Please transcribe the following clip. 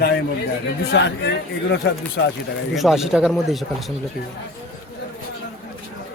দামের মধ্যে আছে 280, এগুলো সব 280 টাকা। 280 টাকার মধ্যে এইসব কালেকশনগুলো পেয়ে যাবেন।